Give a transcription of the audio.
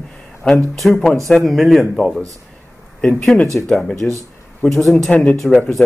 and $2.7 million in punitive damages, which was intended to represent